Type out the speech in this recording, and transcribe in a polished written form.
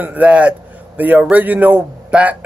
That the original Batman.